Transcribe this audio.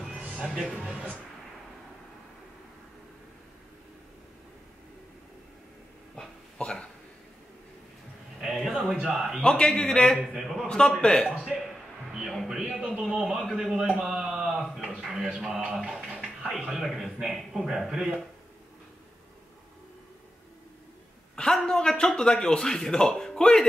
300になります。あ、わからん。皆さんこんにちは。 OK Google、ストップ。そしてイヤホンプレイヤー担当のマークでございます。よろしくお願いします。はい、というわけでですね、今回はプレイヤー反応がちょっとだけ遅いけど、声で。